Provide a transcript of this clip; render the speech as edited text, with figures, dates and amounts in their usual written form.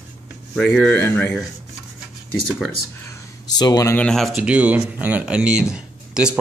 Right here and right here. These two parts. So what I'm gonna have to do, I need this part.